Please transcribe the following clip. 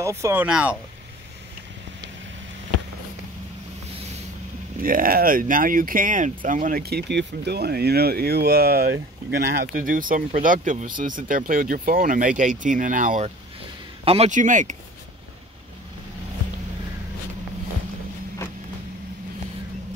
Phone out. Yeah, now you can't. I'm gonna keep you from doing it. You know, you're gonna have to do something productive. So sit there and play with your phone and make 18 an hour. How much you make?